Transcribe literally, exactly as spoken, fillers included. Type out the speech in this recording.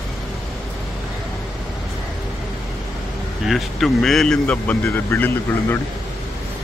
ಎಷ್ಟು ಮೇಲಿಂದ ಬಂದಿದೆ ಬಿಳಿಲುಗಳು ನೋಡಿ.